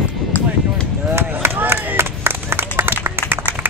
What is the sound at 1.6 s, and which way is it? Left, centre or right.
Clapping, right.